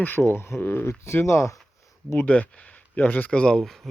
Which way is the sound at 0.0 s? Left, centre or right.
Left.